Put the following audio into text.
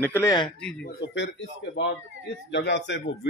निकले हैं। जी। तो फिर इसके बाद इस जगह से वो।